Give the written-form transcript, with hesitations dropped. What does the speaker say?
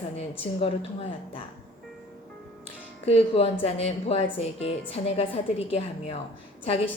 증거로 통하였다. 그 구원자는 보아즈에게 자네가 사들이게 하며 자기.